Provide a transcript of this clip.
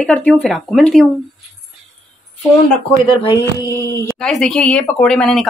करती हूँ, फिर आपको मिलती हूँ। फ़ोन रखो इधर भाई। गाइस देखिए ये पकौड़े मैंने निकाल।